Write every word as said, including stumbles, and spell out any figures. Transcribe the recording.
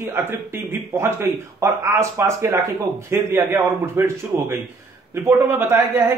अतिरिक्त टीम भी पहुंच गई और आसपास के इलाके को घेर लिया गया और मुठभेड़ शुरू हो गई। रिपोर्टों में बताया गया है।